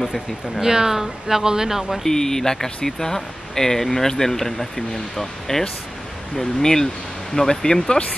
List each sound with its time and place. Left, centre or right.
0.6 s speech: centre
1.4 s speech: right
2.0 s speech: centre